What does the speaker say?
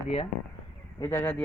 দিয়া, এই জায়গা দিয়ে।